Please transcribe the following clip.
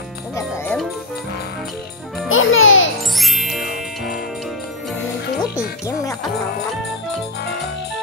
Enggak belum. Ini. Juga di game ya kan teman-teman.